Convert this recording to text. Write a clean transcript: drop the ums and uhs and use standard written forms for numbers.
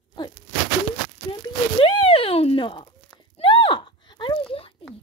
Like, can I be a no, no, no! I don't want any.